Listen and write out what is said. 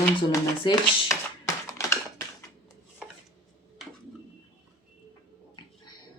சொல்லும் மெசேஜ்.